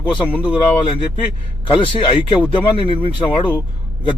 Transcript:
కోసం ముందుకు రావాలి అని చెప్పి కలిసి ఐక్య ఉద్యమాన్ని నిర్మించిన వాడు.